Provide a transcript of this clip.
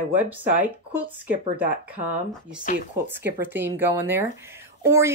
Website, quiltskipper.com. You see a Quilt Skipper theme going there. Or you